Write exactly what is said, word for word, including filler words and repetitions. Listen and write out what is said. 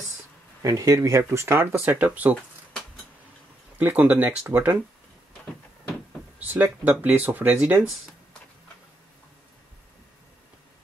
And here we have to start the setup. So click on the next button, select the place of residence.